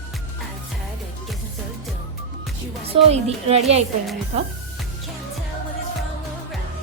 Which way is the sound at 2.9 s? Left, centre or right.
Right.